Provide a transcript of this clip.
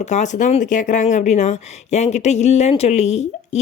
காசு தான் வந்து கேட்குறாங்க அப்படின்னா என்கிட்ட இல்லைன்னு சொல்லி.